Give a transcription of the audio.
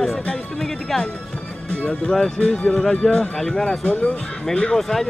Σας ευχαριστούμε για την κάλυψη. Κυρία Τουβά, εσείς, δύο λογάκια. Καλημέρα σε όλους. Με λίγο σάλιο.